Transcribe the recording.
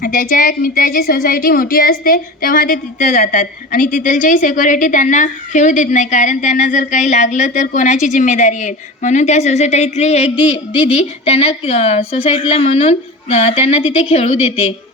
त्याच्या एक मित्राची सोसायटी मोठी असते, तेव्हा ते तिथं जातात आणि तिथलच्याही सेक्युरिटी त्यांना खेळू देत नाही, कारण त्यांना जर काही लागलं तर कोणाची जिम्मेदारी येईल. म्हणून त्या सोसायटीतली एक दीदी त्यांना सोसायटीला म्हणून त्यांना तिथे खेळू देते.